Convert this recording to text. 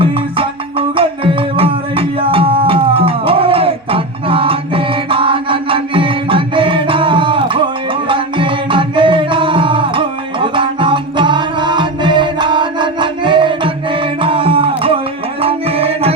சண்முகனே வாரையா. தன்னானே நானே நன்னே நா, நன்னே நன்னே நா, தன்னம் தானே நானே நன்னே நன்னே நா, நன்னே.